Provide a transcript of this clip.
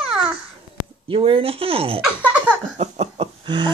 You're wearing a hat.